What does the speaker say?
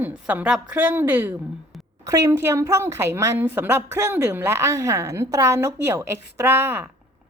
สำหรับเครื่องดื่ม ครีมเทียมพร่องไขมันสำหรับเครื่องดื่มและอาหารตรานกเหยี่ยวเอ็กซ์ตร้า